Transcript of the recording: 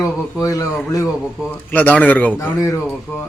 ಹೋಗ್ಬೇಕು, ಇಲ್ಲ ಹುಬ್ಳಿಗೆ ಹೋಗ್ಬೇಕು. ಇಲ್ಲ ದಾವಣಗೆರೆಗೆ ಹೋಗ್ಬೇಕು. ದಾವಣಗೆರೆ ಹೋಗ್ಬೇಕು.